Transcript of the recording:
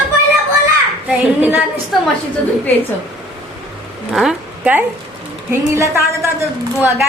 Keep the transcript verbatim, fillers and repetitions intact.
त्या हिंगणीला नुसतं म्हशीचं दूध प्यायचं. हा, काय? हिंगणीला ताजं ताजं.